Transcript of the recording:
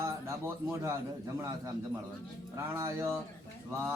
ડાબો હાથ મોઢા, જમણા હાથ આમ જમાડવાનું. પ્રાણાય સ્વાહા.